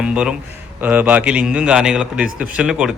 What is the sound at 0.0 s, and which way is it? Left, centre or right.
A man's voice, centre.